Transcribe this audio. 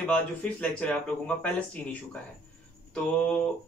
बाद जो fifth lecture है आप लोगों का पैलेस्टीन इशू का है। तो।